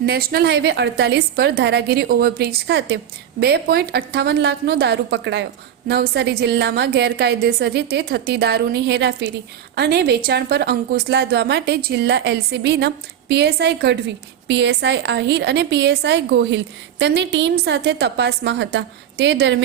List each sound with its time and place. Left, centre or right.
0.0 s a woman's voice: right